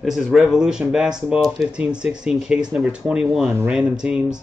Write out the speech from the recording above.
This is Revolution Basketball 15-16, case number 21, random teams.